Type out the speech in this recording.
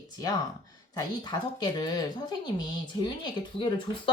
있지요. 자, 이 5개를 선생님이 재윤이에게 2개를 줬어요.